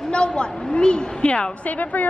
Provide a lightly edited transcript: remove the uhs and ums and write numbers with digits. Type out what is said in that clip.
No one, me. Yeah, save it for your